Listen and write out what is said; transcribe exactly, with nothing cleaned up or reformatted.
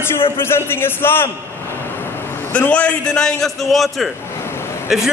You representing Islam? Then why are you denying us the water? If you're